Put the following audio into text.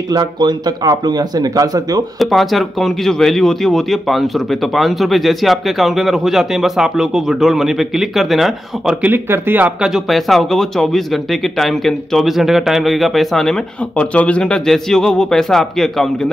1 lakh coin तक आप लोग यहाँ से निकाल सकते हो। तो 5000 कॉइन की जो वैल्यू होती है वो होती है 500 रुपए। तो 500 रुपए जैसे आपके अकाउंट के अंदर हो जाते हैं, बस आप लोगों को विड्रॉल मनी पे क्लिक कर देना है और क्लिक करते ही आपका जो पैसा होगा वो 24 घंटे के टाइम के 24 घंटे का टाइम लगेगा पैसा आने में, और 24 घंटा जैसी होगा वो पैसा आपके अकाउंट के अंदर।